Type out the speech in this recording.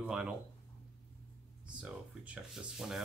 Vinyl. So if we check this one out.